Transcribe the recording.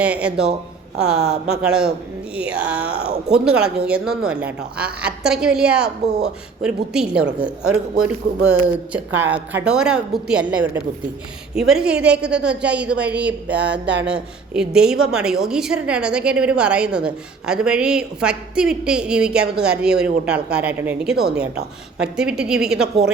എന്തോ മക്കൾ കൊന്നു കളഞ്ഞു എന്നൊന്നുമല്ല കേട്ടോ. അത്രയ്ക്ക് വലിയ ഒരു ബുദ്ധിയില്ല അവർക്ക്. അവർക്ക് ഒരു കഠോര ബുദ്ധിയല്ല ഇവരുടെ ബുദ്ധി. ഇവർ ചെയ്തേക്കുന്നതെന്ന് വെച്ചാൽ ഇതുവഴി എന്താണ്, ഈ ദൈവമാണ്, യോഗീശ്വരനാണ് എന്നൊക്കെയാണ് ഇവർ പറയുന്നത്. അതുവഴി ഭക്തി വിറ്റ് ജീവിക്കാമെന്ന് കരുതിയ ഒരു കൂട്ടം ആൾക്കാരായിട്ടാണ് എനിക്ക് തോന്നിയത് കേട്ടോ. ഭക്തി വിറ്റ് ജീവിക്കുന്ന കുറേ.